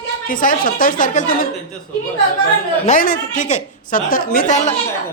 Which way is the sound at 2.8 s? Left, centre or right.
Left.